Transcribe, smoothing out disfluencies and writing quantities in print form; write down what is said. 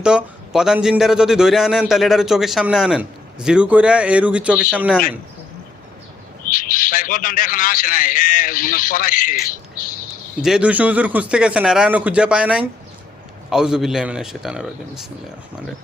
তো প্রধান জিনটারে যদি ধরে আনেন তাহলে এটার চোখের সামনে আনেন, জিরো কইরা এই রুগীর চোখের সামনে আনেন। ভাই প্রধানটা এখন আসে নাই, হ্যাঁ পড়াইছে। যে 200 হুজুর খুঁজতে গেছেন এরা এখনো খুঁজে পায় নাই। আউযুবিল্লাহি মিনাশ শাইতানির রাজিম, বিসমিল্লাহির রহমানির রহিম।